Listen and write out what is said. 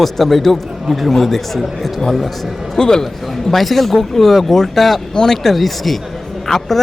অবস্থা আমরা এটাও ভিডিওর মধ্যে দেখছি, এত ভালো লাগছে, খুবই ভালো লাগছে। বাইসাইকেল গোলটা অনেকটা রিস্কি। আপনারা।